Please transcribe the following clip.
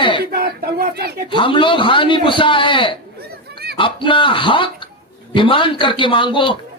हम लोग हानि बुसा है, अपना हक डिमांड करके मांगो।